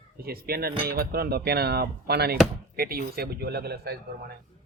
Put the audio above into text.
પછી સ્પેનરની વાત કરો ને તો પાનાની પેટીઓ છે, બધું અલગ અલગ સાઇઝ પ્રમાણે.